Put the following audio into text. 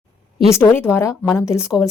ఈ స్టోరీ ద్వారా మనం తెలుసుకోవాల్సిన